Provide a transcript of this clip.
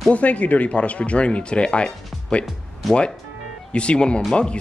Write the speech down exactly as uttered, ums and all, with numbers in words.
Well, thank you, Dirty Potters, for joining me today. I... Wait, what? You see one more mug, you